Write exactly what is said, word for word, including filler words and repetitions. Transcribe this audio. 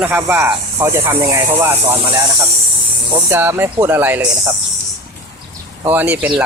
นะครับว่าเขาจะทำยังไงเพราะว่าสอนมาแล้วนะครับ ผมจะไม่พูดอะไรเลยนะครับ เพราะว่านี่เป็นหลัก